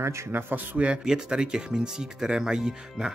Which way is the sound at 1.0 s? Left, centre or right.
Centre.